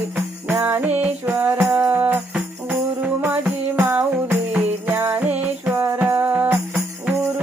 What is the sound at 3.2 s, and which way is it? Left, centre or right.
Music, right.